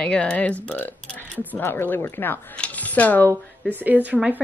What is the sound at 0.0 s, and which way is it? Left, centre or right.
Speech, centre.